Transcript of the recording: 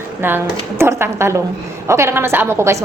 Ng tortang talong. Okay lang naman sa amo ko, guys.